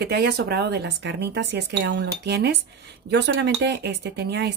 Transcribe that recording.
Que te haya sobrado de las carnitas, si es que aún lo tienes. Yo solamente tenía